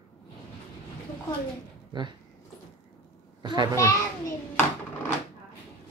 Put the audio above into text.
ทุกคนเลย นะ แล้วใครบ้างอะ แก้มลิน